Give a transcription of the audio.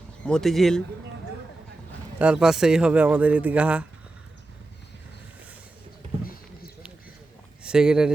মতিঝিল, তার পাশেই হবে আমাদের ঈদগাহ। সেক্রেটারি।